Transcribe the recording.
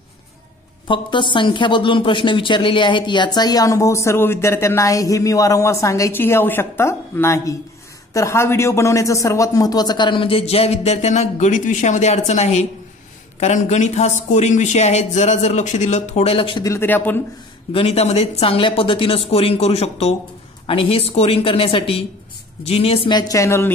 फक्त संख्या बदलून प्रश्न विचारलेले आहेत. याचाही अनुभव सर्व विद्यार्थ्यांना आहे, हे मी वारंवार सांगायचीही आवश्यकता नाही. तर हा व्हिडिओ बनवण्याचं सर्वात महत्त्वाचं कारण म्हणजे ज्या विद्यार्थ्यांना गणित विषयामध्ये अडचण आहे, कारण गणित हा स्कोरिंग विषय आहे, जरा जर लक्ष दिलं, थोडं लक्ष दिलं तरी आपण गणितामध्ये चांगल्या पद्धतीनं स्कोरिंग करू शकतो. आणि हे स्कोरिंग करण्यासाठी जीनियस मॅथ चॅनलने.